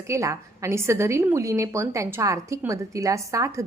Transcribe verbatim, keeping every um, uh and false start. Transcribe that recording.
केला आणि सदरील मुलीने पण त्यांच्या आर्थिक मदतीला साथ.